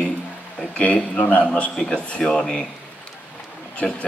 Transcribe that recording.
Che non hanno spiegazioni. Certe.